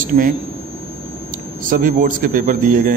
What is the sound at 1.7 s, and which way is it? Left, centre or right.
A man's voice, right.